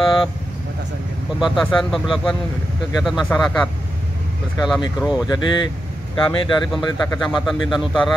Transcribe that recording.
Pembatasan pemberlakuan kegiatan masyarakat berskala mikro. Jadi kami dari pemerintah Kecamatan Bintan Utara